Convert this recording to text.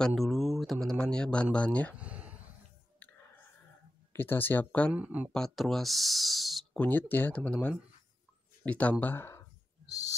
Dulu teman-teman ya bahan-bahannya. Kita siapkan 4 ruas kunyit ya teman-teman, ditambah.